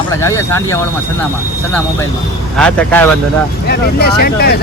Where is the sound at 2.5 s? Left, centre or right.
Centre.